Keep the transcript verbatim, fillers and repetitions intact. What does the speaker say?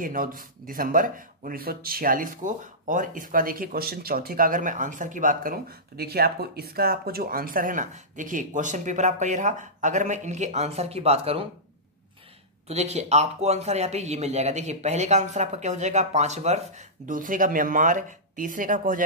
नौ दिसंबर उन्नीस सौ छियालीस को। और इसका देखिए क्वेश्चन चौथे का अगर मैं आंसर की बात करूं तो देखिए आपको इसका आपको जो आंसर है ना, देखिए क्वेश्चन पेपर आपका ये रहा। अगर मैं इनके आंसर की बात करूं तो देखिए आपको आंसर यहाँ पे ये मिल जाएगा। देखिए पहले का आंसर आपका क्या हो जाएगा पांच वर्ष, दूसरे का म्यांमार, तीसरे का हो जाएगा।